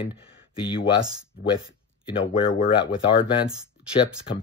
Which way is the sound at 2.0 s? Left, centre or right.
Centre.